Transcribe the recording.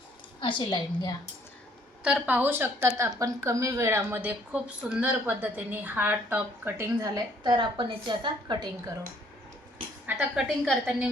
अशी लाईन घ्या. तर पाहू शकतात आपण कमी वेळामध्ये खूप सुंदर पद्धतीने हा टॉप कटिंग झाला आहे. तर आपण याची आता कटिंग करू. आता कटिंग करताना.